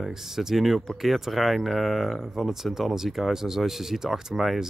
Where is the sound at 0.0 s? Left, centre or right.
Centre.